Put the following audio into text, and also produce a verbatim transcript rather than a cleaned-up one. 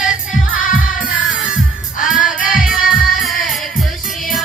सुहाना आ गया है खुशियों।